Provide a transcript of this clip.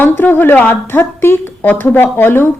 তন্ত্র হল আধ্যাত্মিক অথবা অলৌকিক।